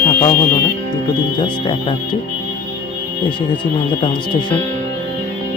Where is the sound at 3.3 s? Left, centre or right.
Centre.